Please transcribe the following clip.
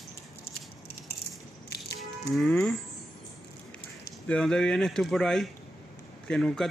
¿De dónde vienes tú por ahí? Que nunca